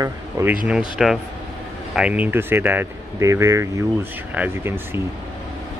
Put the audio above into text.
Original stuff. I mean to say that they were used, as you can see.